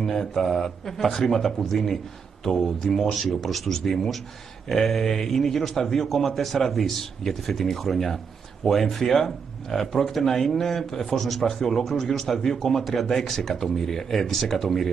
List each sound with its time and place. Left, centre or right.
0.0 s speech: centre
3.6 s speech: centre
4.6 s speech: centre